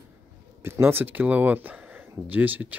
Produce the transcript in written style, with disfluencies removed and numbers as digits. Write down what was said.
15 киловатт, 10.